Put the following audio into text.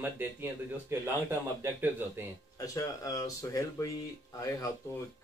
देती हैं, तो जो उसके long term objectives होते हैं। अच्छा सुहेल भाई, आए हाथों।